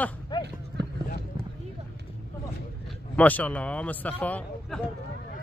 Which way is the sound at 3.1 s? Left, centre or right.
Centre.